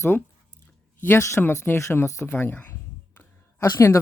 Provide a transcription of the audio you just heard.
Jeszcze mocniejsze mocowania. Aż nie do.